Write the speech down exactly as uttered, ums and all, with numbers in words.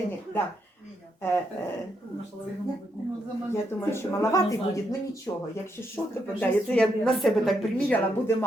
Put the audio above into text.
Да. Е, е, я думаю, що маловатий буде, ну нічого. Якщо що, то да, це я на себе так приміряла, буде.